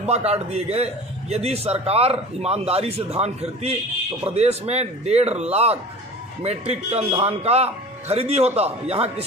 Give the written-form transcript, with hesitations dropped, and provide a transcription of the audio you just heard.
काट दिए गए। यदि सरकार ईमानदारी से धान खरीदती तो प्रदेश में 1.5 लाख मीट्रिक टन धान का खरीदी होता। यहाँ।